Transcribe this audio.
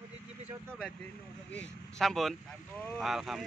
Nyicipi soto badhe nggih. Sampun. Sampun. Alhamdulillah.